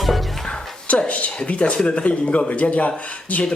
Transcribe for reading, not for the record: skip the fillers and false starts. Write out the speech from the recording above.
Cześć, witam Cię, detailingowy dziadzia. Dzisiaj